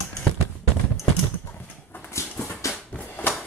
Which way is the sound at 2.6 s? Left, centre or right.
Left.